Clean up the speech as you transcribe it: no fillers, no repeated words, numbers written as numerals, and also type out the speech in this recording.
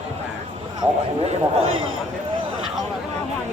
ของเสียนะครับ